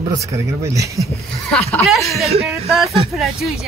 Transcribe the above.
Brush करेंगे पहले। Brush कर कर तो सब।